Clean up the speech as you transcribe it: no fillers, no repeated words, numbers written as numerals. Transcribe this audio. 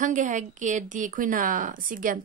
ꯈꯪꯒꯦ ꯍꯥꯏꯒꯦꯗꯤ ꯑꯩꯈꯣꯏꯅ ꯁꯤ ꯒ꯭ꯌꯥꯟ꯫